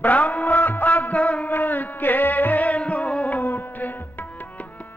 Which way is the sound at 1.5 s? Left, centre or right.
Left.